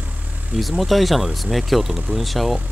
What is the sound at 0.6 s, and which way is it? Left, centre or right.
Speech, centre.